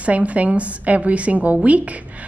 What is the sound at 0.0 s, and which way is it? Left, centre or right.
A woman's voice, right.